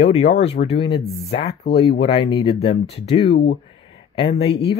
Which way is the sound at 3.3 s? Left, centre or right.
Left.